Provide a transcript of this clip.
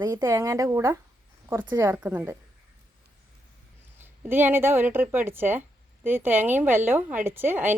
ഈ തേങ്ങേന്റെ കൂടെ കുറച്ച് ചേർക്കുന്നുണ്ട്. ഇത് ഞാനിതാ ഒരു ട്രിപ്പ് അടിച്ചേ. ഇത് തേങ്ങയും വെല്ലവും അടിച്ച്.